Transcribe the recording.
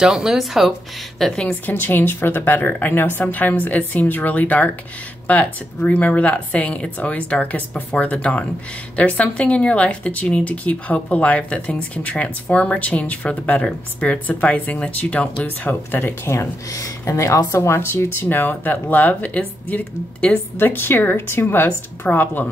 Don't lose hope that things can change for the better. I know sometimes it seems really dark, but remember that saying, it's always darkest before the dawn. There's something in your life that you need to keep hope alive that things can transform or change for the better. Spirit's advising that you don't lose hope that it can. And they also want you to know that love is the cure to most problems.